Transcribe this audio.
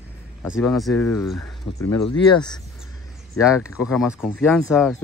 Así van a ser los primeros días, ya que coja más confianza.